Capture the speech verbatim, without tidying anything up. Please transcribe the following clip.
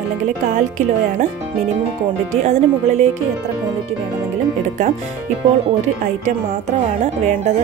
അല്ലെങ്കിൽ കാൽ കിലോയാണ് minimum quantity. അതിന് മുകളിലേക്ക് എത്ര ക്വാണ്ടിറ്റി വേണമെങ്കിലും എടുക്കാം. ഇപ്പോൾ ഒരു ഐറ്റം മാത്രമാണ് വേണ്ടത്.